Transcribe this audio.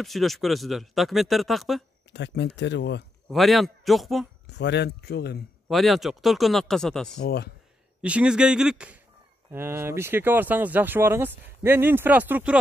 Сүйлөшүп көрөсүздөр. Документтери такпы? Документтери ооба. Вариант жокпу? Вариант жок эми. Вариант жок, только накка сатасыз. Ооба. Ишиңизге ийгилик. Бишкекке барсаңыз, жакшы барыңыз. Мен инфраструктура.